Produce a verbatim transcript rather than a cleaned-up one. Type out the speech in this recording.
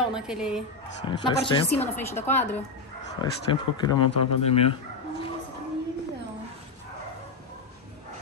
Naquele... Sim, na parte tempo. De cima, na frente da quadra. Faz tempo que eu queria montar uma academia. Nossa, que lindo.